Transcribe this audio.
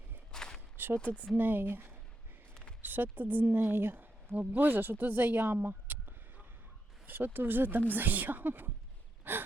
Що тут з нею? Що тут з нею? О Боже, що тут за яма? Що тут вже там за яма?